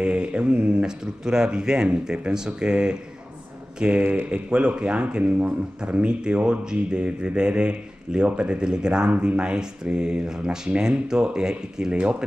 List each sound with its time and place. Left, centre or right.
0.0 s mantra: centre
0.8 s speech: centre
4.0 s speech: right
4.3 s speech: right